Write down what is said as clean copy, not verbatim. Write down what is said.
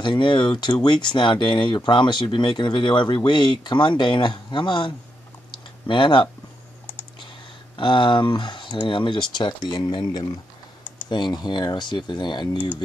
Nothing new. 2 weeks now, Dana. You promised you'd be making a video every week. Come on, Dana. Come on. Man up. Let me just check the Inmendham thing here. Let's see if there's a new